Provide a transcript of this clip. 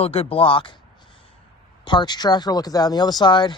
A good block. Parts tracker, look at that on the other side.